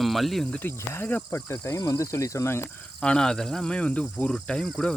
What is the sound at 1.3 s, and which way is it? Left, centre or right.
Speech, left.